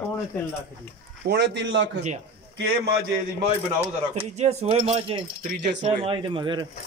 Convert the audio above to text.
2.75 لکھ دی۔ 2.75 لکھ؟ جی ہاں۔ کے مجھ اے دی، مجھ بناؤ ذرا۔ تریجے سوئے مجھ اے۔ تریجے سوئے۔ مجھ دے مگر۔